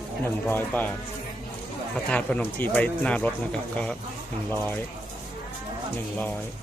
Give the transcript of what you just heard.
100 บาท พระธาตุพนมที่ไว้หน้ารถนะครับก็100 100